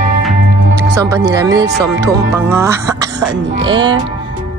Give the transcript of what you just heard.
12 leh minute 35 a ni e.